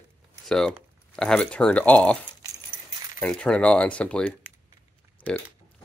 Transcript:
So I have it turned off, and to turn it on, simply hit.